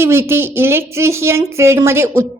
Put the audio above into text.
Electrician ट्रेडमध्ये.